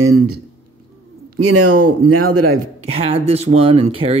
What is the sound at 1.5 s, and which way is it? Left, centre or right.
Speech, right.